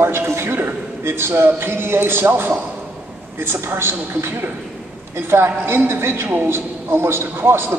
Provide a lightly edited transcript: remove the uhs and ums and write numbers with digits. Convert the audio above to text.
Large computer, it's a PDA cell phone. It's a personal computer. In fact, individuals almost across the